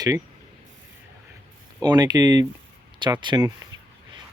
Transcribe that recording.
অনেকেই চাচ্ছেন।